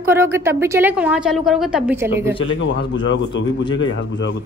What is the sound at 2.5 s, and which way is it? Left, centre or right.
A man's voice, left.